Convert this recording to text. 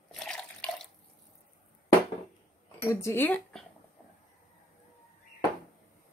والدقيق.